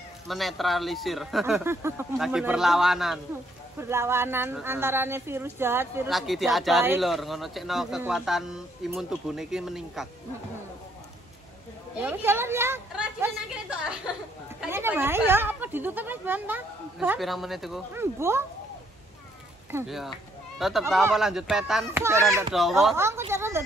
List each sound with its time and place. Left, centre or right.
0.3 s speech: centre
12.0 s a sound: centre
14.6 s speech: centre
19.7 s speech: centre